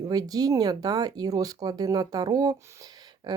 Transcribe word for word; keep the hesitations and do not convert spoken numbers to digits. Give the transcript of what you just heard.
Видіння, да, і розклади на таро.